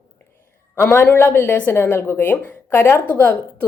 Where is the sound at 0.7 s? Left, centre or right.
Left.